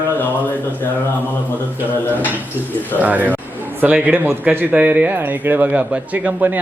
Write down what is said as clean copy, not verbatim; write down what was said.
गावाला येतात त्यावेळेला आम्हाला मदत करायला नक्कीच येतात. अरे वा. चला, इकडे मोदकाची तयारी आहे आणि इकडे बघा बच्चे कंपनी.